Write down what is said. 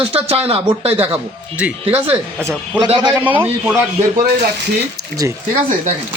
China বোর্ডটাই দেখাবো। জি। ঠিক আছে? আচ্ছা, প্রোডাক্টটা দেখান মামা। আমি প্রোডাক্ট বের করেই রাখছি। জি। ঠিক আছে, দেখেন।